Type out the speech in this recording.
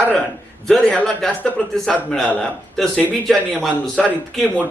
कारण जर ह्याला जास्त प्रतिसाद मिळाला तर सेबीच्या नियमानुसार इतकी मोठी.